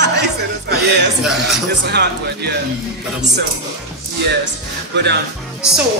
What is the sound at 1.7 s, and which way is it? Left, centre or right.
Speech, right.